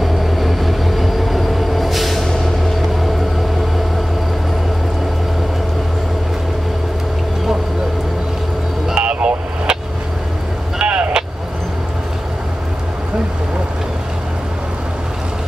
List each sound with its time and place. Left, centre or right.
0.0 s train: centre
8.9 s vehicle: right
10.8 s vehicle: right